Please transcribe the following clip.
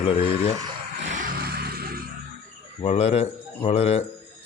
ഉള്ളൊരു ഏരിയ. വളരെ വളരെ.